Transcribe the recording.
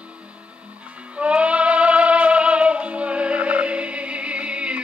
Away.